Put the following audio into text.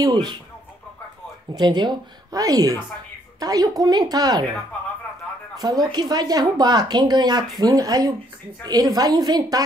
Entendeu? Aí, tá aí o comentário. Falou que vai derrubar. Quem ganhar, aí ele vai inventar.